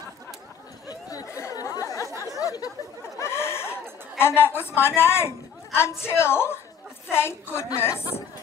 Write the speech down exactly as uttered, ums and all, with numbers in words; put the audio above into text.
And that was my name until, thank goodness,